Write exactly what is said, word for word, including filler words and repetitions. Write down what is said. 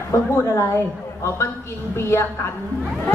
มึงพูดอะไร อ๋อมันกินเบียร์กัน